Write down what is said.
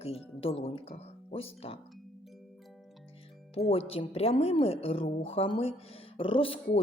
В долоньках. Ось так. Потім прямими рухами розкочуємо.